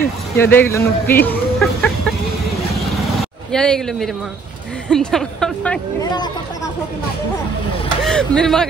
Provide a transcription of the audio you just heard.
ये देख लो नुप्पी, ये देख लो मेरी माँ। मेरी माँ।